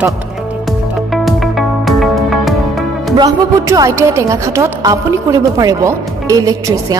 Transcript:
Brahmaputra ITI টেঙাখাটত আপুনি কৰিব পাৰিব ইলেক্ট্ৰিচিয়ান।